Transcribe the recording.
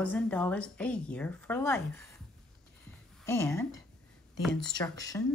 $1,000 a year for life. And the instructions.